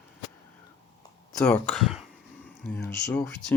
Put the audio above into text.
Так, є жовті.